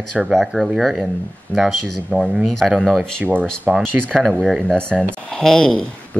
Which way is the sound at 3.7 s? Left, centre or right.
Centre.